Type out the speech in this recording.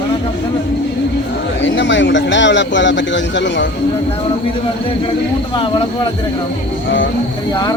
என்னம்மா உங்களோட கிடா வளர்ப்புகளை பற்றி கொஞ்சம் சொல்லுங்க. இது வந்து எங்களுக்கு 3 வளர்ப்பு வளர்த்துருக்கிறோம். சரி, 6.